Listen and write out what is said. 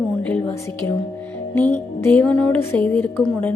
3 வாசிக்கிறோம். நீ தேவனோடு செய்திருக்கும்.